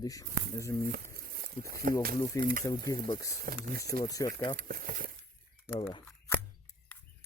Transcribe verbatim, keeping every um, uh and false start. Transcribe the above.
Kiedyś, że mi utkwiło w lufie i mi cały gearbox zniszczyło od środka. Dobra.